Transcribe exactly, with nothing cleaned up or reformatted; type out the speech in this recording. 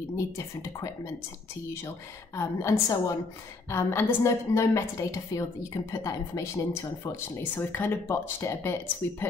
Need different equipment to usual, um, and so on. Um, and there's no, no metadata field that you can put that information into, unfortunately. So we've kind of botched it a bit. We put